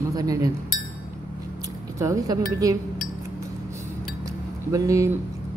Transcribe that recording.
Makanan dia. Itu hari kami beli.